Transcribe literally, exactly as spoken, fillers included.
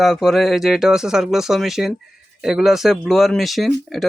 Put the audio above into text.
তারপরে এই যে এটা আছে সার্কুলার স মেশিন, এগুলো আছে ব্লোয়ার মেশিন, এটা।